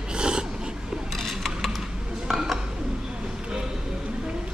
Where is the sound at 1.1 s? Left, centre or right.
Centre.